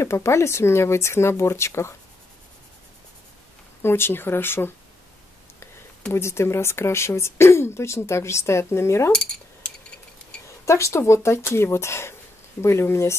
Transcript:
Попались у меня в этих наборчиках. Очень хорошо будет им раскрашивать. Точно так же стоят номера. Так что вот такие вот были у меня.